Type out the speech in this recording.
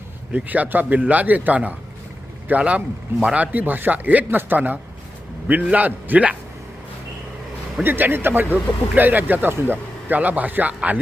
रिक्षाचा बिल्ला देताना त्याला मराठी भाषा येत नसताना बिल्ला दिला, म्हणजे त्यांनी तपास, तो कुठल्याही राज्याचा असू द्या, त्याला भाषा आली.